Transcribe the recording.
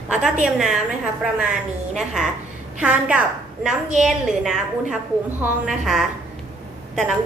แล้วก็เตรียมน้ำนะคะประมาณนี้นะคะ ทานกับน้ำเย็นหรือน้ำอุณหภูมิห้องนะคะ แต่น้ำ